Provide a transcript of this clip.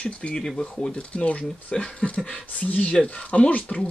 4 выходят, ножницы съезжают. А может, руки.